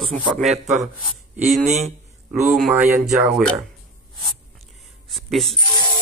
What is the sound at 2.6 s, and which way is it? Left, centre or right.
Speech, centre.